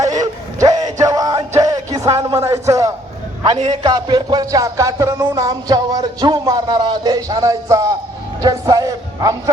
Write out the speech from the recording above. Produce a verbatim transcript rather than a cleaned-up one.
जय जवान जय किसान म्हणायचं आणि एका पेपरच्या कात्रणून आमच्यावर जीव मारणारा देश आणायचा. जज साहेब, आमचं.